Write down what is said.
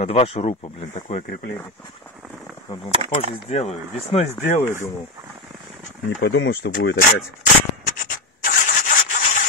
На два шурупа, блин, такое крепление. Думал, попозже сделаю. Весной сделаю, думал. Не подумал, что будет опять.